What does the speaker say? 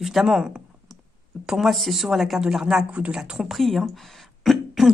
Évidemment, pour moi, c'est souvent la carte de l'arnaque ou de la tromperie, hein.